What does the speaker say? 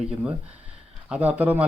അത് അത്ര.